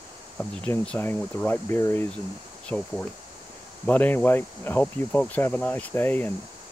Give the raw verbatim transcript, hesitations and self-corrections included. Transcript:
of the ginseng with the ripe berries and so forth. But anyway, I hope you folks have a nice day, and